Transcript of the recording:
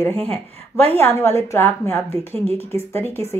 रहे हैं। वहीं आने वाले ट्रैक में आप देखेंगे कि किस तरीके से।